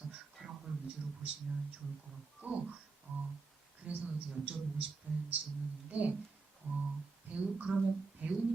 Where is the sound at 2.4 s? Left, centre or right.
Right.